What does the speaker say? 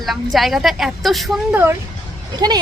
জায়গাটা এত সুন্দর, এখানে।